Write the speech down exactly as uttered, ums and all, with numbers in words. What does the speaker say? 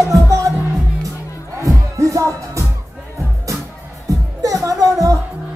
No bad. Is a them a no no.